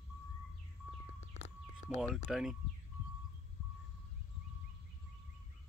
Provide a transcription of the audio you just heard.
Small, tiny.